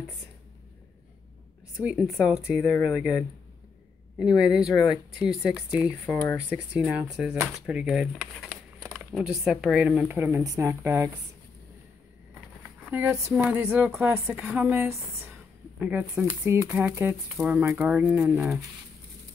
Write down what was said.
Sweet and salty, they're really good. Anyway, these were like $2.60 for 16 ounces. That's pretty good. We'll just separate them and put them in snack bags. I got some more of these little classic hummus. I got some seed packets for my garden and the